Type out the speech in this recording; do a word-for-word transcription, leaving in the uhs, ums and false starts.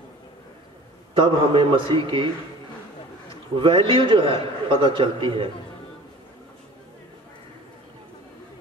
तब हमें मसीह की वैल्यू जो है पता चलती है।